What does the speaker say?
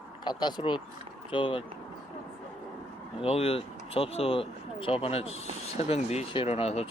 가까스로 여기 접수 저번에 새벽 4시에 일어나서.